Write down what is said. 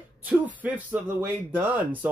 2/5 of the way done. So